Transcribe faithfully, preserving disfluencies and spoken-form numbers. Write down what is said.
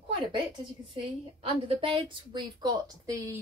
Quite a bit, as you can see. Under the bed, we've got the